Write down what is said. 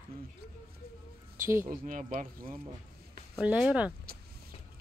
Чӣ? Ол наёра?